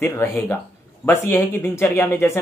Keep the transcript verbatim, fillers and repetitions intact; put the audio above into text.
रहेगा। बस यह है कि दिनचर्या में जैसे।